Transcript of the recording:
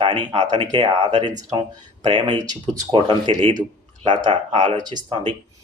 కానీ అతనికే ఆదరించడం, ప్రేమ ఇచ్చి పుచ్చుకోవటం తెలియదు. లత ఆలోచిస్తోంది.